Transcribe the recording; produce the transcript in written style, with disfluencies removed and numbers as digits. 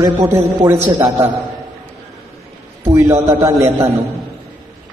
পড়েছে ডাঁটা, পুঁইলতাটা নেতানো।